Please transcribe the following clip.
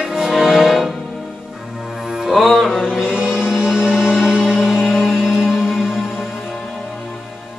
For me.